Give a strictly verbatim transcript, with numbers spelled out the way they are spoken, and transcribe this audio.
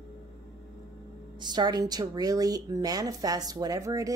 Starting to really manifest whatever it